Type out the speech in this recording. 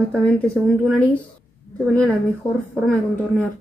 Supuestamente según tu nariz, te ponía la mejor forma de contornear.